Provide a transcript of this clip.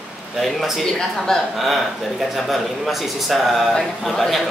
Nah, ini masih jadikan sambal. Nah, jadikan sambal. Ini masih sisa banyak, ya banyak.